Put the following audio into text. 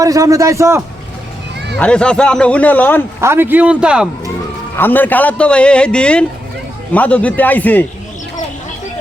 বাড়ির সামনে যাইছ। আরে চাচা, আমরা শুনে লন। আমি কি শুনতাম? আপনার কালার তো ভাই এই দিন মাধব দিতে আইছে।